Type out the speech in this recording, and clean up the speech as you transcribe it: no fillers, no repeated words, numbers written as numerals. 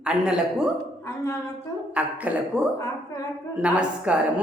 అన్నలకు, అన్నలకు, అక్కలకు అక్కలకు నమస్కారము.